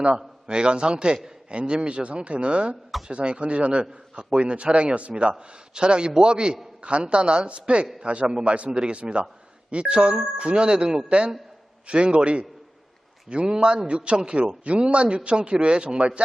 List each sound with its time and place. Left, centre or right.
0.1 s a man's voice: right